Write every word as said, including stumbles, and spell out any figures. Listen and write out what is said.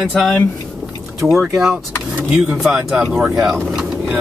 Time to work out, you can find time to work out. You know.